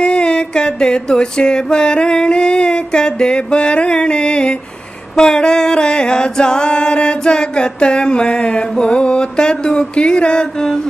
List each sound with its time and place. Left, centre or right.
0.0 s singing: centre